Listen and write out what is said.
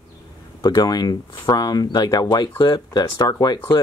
But going from like that white clip, that stark white clip,